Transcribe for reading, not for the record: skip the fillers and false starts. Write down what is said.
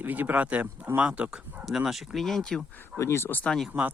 Відібрати маток для наших клієнтів. Одні з останніх маток.